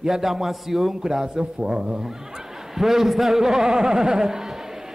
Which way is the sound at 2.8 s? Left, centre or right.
Centre.